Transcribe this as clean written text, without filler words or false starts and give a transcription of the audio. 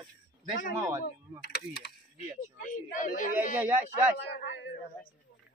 Bes ma wali, ma duye, duye. Ya, ya, ya, ya.